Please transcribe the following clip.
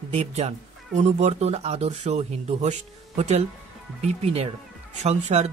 দেবযান, অনুবর্তন আদর্শ হিন্দু হোটেল বিপিনের সংসার।